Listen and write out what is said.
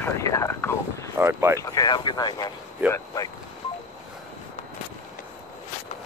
Yeah, cool. All right, bye. Okay, have a good night, man. Yep. Bye.